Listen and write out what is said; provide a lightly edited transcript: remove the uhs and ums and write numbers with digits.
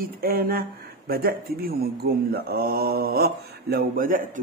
أنا بدأت بيهم الجملة. لو بدأت.